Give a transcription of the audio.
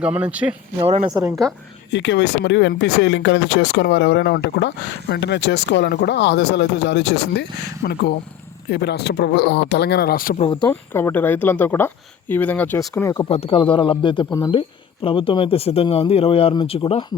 గమనించి ఎవరైనా సరే ఇంకా ఈకేవైసీ మరియు ఎన్పిసిఐ లింక్ అనేది చేసుకుని వారు ఎవరైనా ఉంటే కూడా వెంటనే చేసుకోవాలని కూడా ఆదేశాలు అయితే జారీ చేసింది మనకు ఏపీ రాష్ట్ర తెలంగాణ రాష్ట్ర ప్రభుత్వం. కాబట్టి రైతులంతా కూడా ఈ విధంగా చేసుకుని యొక్క పథకాల ద్వారా లబ్ధి అయితే పొందండి. ప్రభుత్వం అయితే సిద్ధంగా ఉంది. 26 నుంచి కూడా.